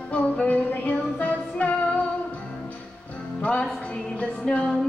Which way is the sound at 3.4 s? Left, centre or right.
Left.